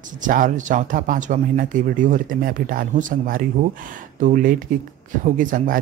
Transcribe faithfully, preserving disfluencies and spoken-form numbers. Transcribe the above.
चार चौथा पांचवा महीना के वीडियो हरे ते मैं अभी डालहूँ संगवारी हो। तो लेट के होगे संगवारी।